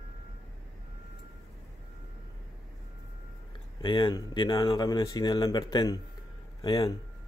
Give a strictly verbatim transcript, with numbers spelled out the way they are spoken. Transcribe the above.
Ayan, dinaanan kami ng signal number ten. Ayan.